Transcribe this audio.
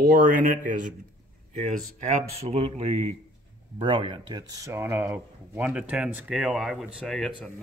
Bore in it is absolutely brilliant. It's on a 1 to 10 scale. I would say it's a